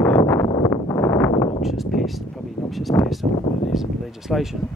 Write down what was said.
Noxious pest, probably noxious pest on it is in legislation.